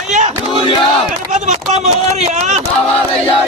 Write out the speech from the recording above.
Ganapati Bappa Morya.